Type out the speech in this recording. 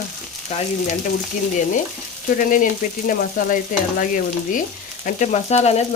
కాగింది అంటే ఉడికింది అని. చూడండి, నేను పెట్టిన మసాలా అయితే అలాగే ఉంది. అంటే మసాలా అనేది.